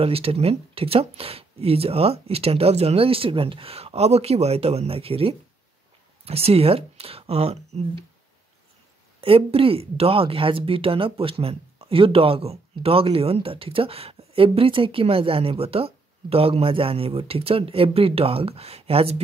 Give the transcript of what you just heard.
Statement, ठिक छ, is a stand of general statement. अब के भयो त भन्दाखेरि, see here, every dog has bitten a postman. यो डग हो, डगले हो नि त, ठिक छ। एभ्री चाहिँ केमा जाने भयो त? डगमा जाने भयो, ठिक छ। Every dog has.